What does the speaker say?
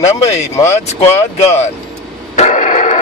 Number 8, Mod Squad Gone.